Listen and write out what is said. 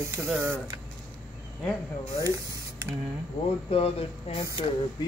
To their anthill, right? Mm-hmm. What would the other answer be?